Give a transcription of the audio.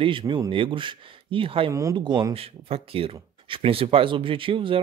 3 mil negros, e Raimundo Gomes, vaqueiro. Os principais objetivos eram